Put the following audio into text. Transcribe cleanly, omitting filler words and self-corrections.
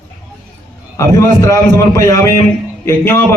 అభివస్త్రాం సమర్పయామి. యజ్ఞోప.